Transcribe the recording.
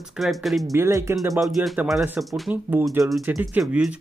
Subscribe કરી bell icon દબાવજો યાર, તમારા સપોર્ટની બહુ જરૂર છે, ઠીક છે. વ્યૂઝ.